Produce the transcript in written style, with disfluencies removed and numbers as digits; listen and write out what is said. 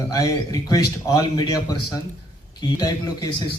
I request all media person కి ఈ టైప్లో కేసెస్.